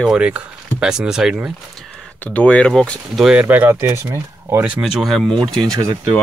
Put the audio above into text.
और एक passenger side में। तो दो एयर बैग आते हैं इसमें। और इसमें जो है मोड चेंज कर सकते हो।